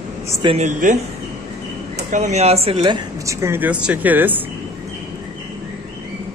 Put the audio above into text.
İstenildi. Bakalım Yasir'le bir çıkım videosu çekeriz.